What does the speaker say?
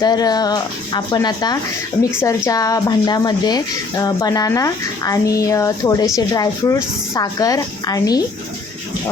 तर आपण आता मिक्सरच्या भांड्यामध्ये बनाना आणि थोडेसे ड्रायफ्रूट्स, साखर आणि.